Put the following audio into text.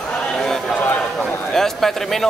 Jes Petri,